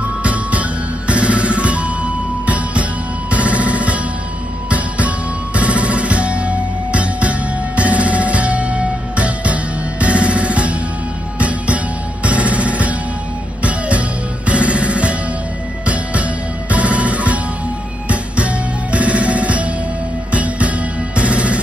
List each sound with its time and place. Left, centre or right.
0.2 s music: right
16.7 s music: right